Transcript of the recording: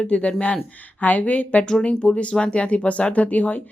તે દરમિયાન highway patrolling police van ત્યાંથી પસાર થતી હોય.